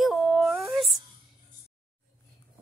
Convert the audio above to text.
Yours.